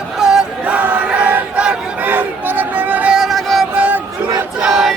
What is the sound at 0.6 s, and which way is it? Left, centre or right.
Battle cry, right.